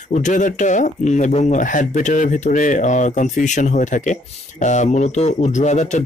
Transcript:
Would রাদারটা এবং had বেটারের ভিতরে confusion হয়ে থাকে। মূলত উড রাদারটা।